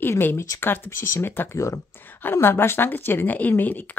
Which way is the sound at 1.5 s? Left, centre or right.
Left.